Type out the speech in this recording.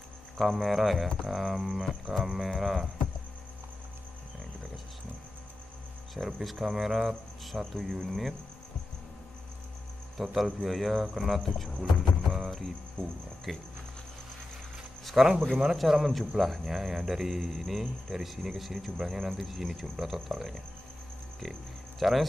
Kamera ya, kamera. Nah, kita ke sini. Servis kamera 1 unit, total biaya kena 75.000. Oke. Sekarang bagaimana cara menjumlahnya ya, dari ini, dari sini ke sini jumlahnya, nanti di sini jumlah totalnya. Oke. Caranya.